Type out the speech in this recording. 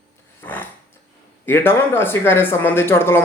ഇടവം രാശിക്കാരെ സംബന്ധിച്ചിടത്തോളം.